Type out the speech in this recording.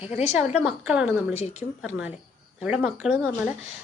ഏകദേശം അവരുടെ മക്കളാണ് നമ്മൾ ശരിക്കും പറഞ്ഞാൽ. അവരുടെ മക്കളെന്ന് പറഞ്ഞാൽ.